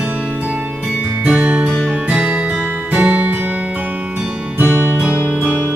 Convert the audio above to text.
(no speech)